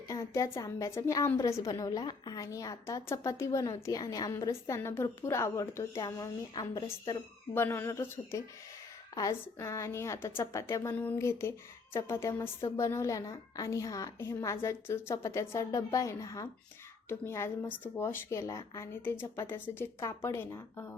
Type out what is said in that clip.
त्याच आंब्याचा मी आमरस बनवला आणि आता चपाती बनवते आणि आमरस त्यांना भरपूर आवडतो, त्यामुळे मी आमरस तर बनवणारच होते आज. आणि आता चपात्या बनवून घेते. चपात्या मस्त बनवल्या ना. आणि हा हे माझा जो चपात्याचा डब्बा आहे ना, हा तो मी आज मस्त वॉश केला आणि ते चपात्याचं जे कापड आहे ना.